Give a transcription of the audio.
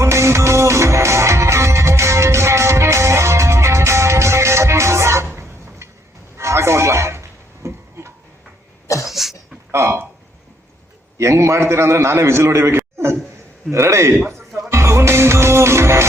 ಹಾಕ ಮಕ್ಳ. ಹಾ, ಹೆಂಗ್ ಮಾಡ್ತೀರಾ ಅಂದ್ರೆ ನಾನೇ ವಿಸಿಲ್ ಹೊಡಿಬೇಕು. ರೆಡಿ. ನಿಂದು.